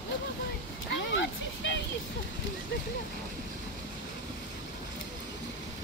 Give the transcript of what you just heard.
I want to show you something.